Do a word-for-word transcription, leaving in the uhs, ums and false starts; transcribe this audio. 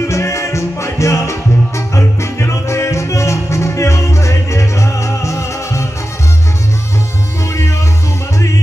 Volver para allá, al fin ya no tengo ni dónde llegar. Murió su madrina.